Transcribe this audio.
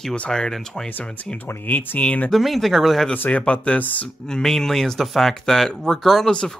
He was hired in 2017, 2018. The main thing I really have to say about this mainly is the fact that regardless of